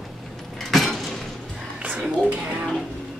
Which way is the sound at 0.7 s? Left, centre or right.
Centre.